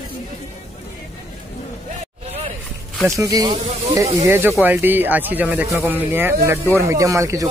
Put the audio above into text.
लहसुन की ये जो क्वालिटी आज की जो हमें देखने को मिली है, लड्डू और मीडियम माल की जो।